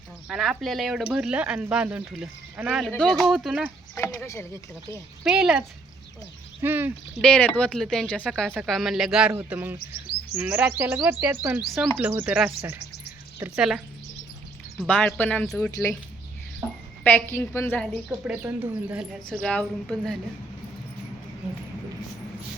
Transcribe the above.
आणि आपल्याला एवढं भरलं आणि बांधून ठेवलं आणि आलं. दोघं होतो ना. त्यांनी कशाला घेतलं का पे? पेलाच. डेऱ्यात वतलं त्यांच्या सकाळ सकाळ, म्हणल्या गार होतं मग. रातच्यालाच वत्यात पण संपलं होतं रातसर. तर चला, बाळ पण आमचं उठले, पॅकिंग पण झाली, कपडे पण धुवून झाले, सगळं आवरून पण झालं.